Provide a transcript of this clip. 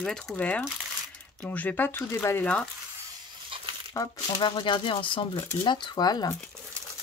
Doit être ouvert. Donc je vais pas tout déballer là. Hop, on va regarder ensemble la toile.